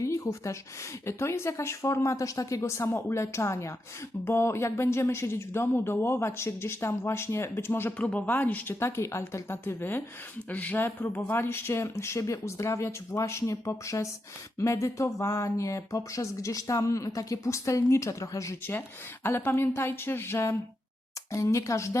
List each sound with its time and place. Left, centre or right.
0.0 s a sound: left
1.0 s speech: left
8.8 s speech: left
18.6 s speech: left
21.3 s speech: left